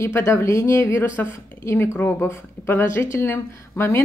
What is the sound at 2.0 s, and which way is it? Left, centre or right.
Speech, left.